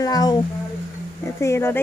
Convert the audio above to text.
เรา FC เราได้